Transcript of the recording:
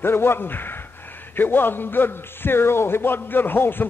That it wasn't good cereal, it wasn't good wholesome.